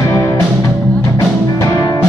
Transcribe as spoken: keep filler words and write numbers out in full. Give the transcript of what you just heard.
(no speech)